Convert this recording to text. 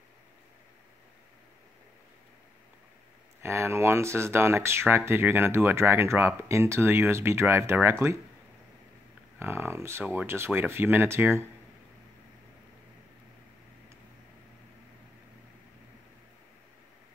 And once it's done extracted, you're going to do a drag and drop into the USB drive directly. So we'll just wait a few minutes here.